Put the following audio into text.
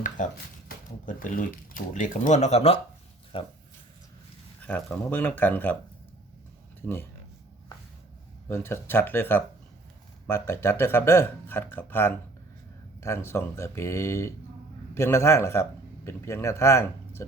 ครับของเพิ่นเป็นลุยสูตรเลขคำนวณเนาะครับเนาะครับ ครับก็มาเบิ่งน้ำกันครับ ที่นี่ เบิ่งชัดๆเลยครับ มักกะจัดเด้อครับเด้อขัดกับพาน ทางส่องก็ไป เพียงแนวทางแหละครับ เป็นเพียงแนวทางเส